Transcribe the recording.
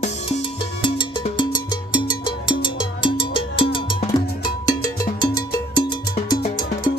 (no speech)